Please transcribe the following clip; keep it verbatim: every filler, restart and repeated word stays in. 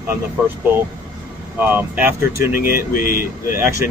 on the first pull. Um, after tuning it, we actually